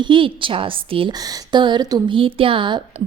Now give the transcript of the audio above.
इच्छा असतील तर तुम्ही त्या.